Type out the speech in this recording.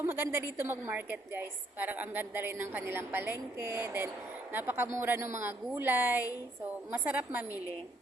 Maganda dito mag-market, guys. Parang ang ganda rin ng kanilang palengke. Then, napakamura ng mga gulay. So, masarap mamili.